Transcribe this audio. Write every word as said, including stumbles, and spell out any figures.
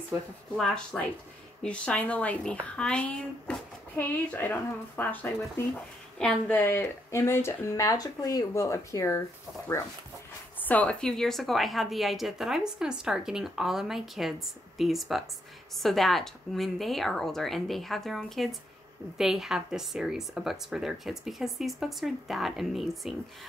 With a flashlight. You shine the light behind the page. I don't have a flashlight with me, and the image magically will appear through. So a few years ago, I had the idea that I was gonna start getting all of my kids these books so that when they are older and they have their own kids, they have this series of books for their kids, because these books are that amazing.